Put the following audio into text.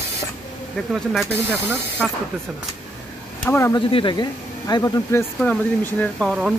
দেখতে পাচ্ছেন নাইফটা কিন্তু এখন আর কাজ করতেছে না। আবার আমরা যদি এটাকে I button press করে আমরা যদি মেশিনের পাওয়ার অন